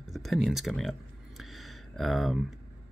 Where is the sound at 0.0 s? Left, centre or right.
Centre.